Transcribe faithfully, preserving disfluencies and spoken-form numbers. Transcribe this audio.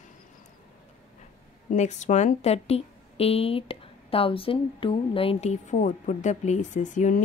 Next one, thirty-eight thousand two hundred ninety-four. Put the places. You need.